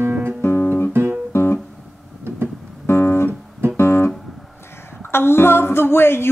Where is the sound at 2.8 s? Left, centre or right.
Left.